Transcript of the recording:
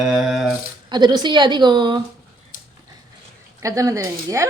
அது ருசி அதிகம். கத்தனை.